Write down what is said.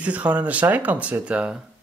Ziet het gewoon aan de zijkant zitten.